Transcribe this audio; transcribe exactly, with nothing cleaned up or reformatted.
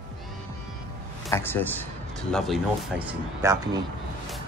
Access to lovely north-facing balcony.